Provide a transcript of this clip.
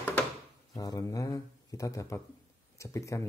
Karena kita dapat jepitkan.